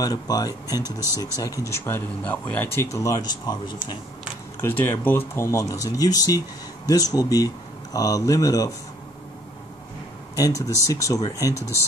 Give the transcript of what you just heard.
Divided by n to the 6. I can just write it in that way. I take the largest powers of n because they are both polynomials. And you see this will be a limit of n to the 6 over n to the